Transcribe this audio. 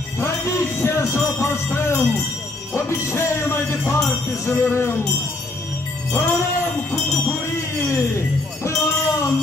Tradiția să o păstrăm, obiceiul mai departe să-l urăm. Vă urăm cu bucurie până la.